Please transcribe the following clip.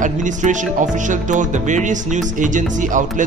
Administration official told the various news agency outlets.